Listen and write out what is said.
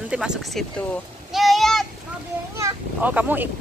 Nanti masuk ke situ. Nih lihat mobilnya. Oh, kamu.